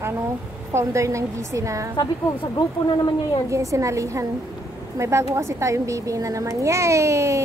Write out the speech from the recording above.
Ano, founder ng GC na Sabi ko, sa grupo na naman niya yan. Sinalihan. May bago kasi tayong baby na naman. Yay!